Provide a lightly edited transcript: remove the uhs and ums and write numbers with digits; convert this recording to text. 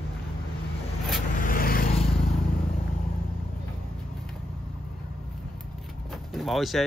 Bộ C.